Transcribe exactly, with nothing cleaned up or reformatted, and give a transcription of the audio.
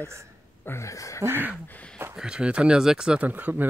Sechs. Sechs. Gut, wenn die Tanja sechs sagt, dann kommt mir